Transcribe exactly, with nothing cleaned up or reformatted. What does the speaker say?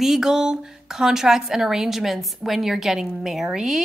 Legal contracts and arrangements when you're getting married.